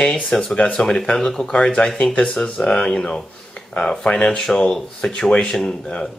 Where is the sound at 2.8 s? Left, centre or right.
Left.